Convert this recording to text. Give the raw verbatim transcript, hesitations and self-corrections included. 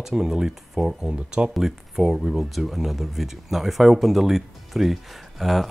And the Elite four on the top. Elite four, we will do another video. Now, if I open the Elite three, uh,